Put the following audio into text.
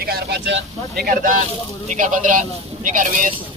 1005, 1010, 1015, 1020.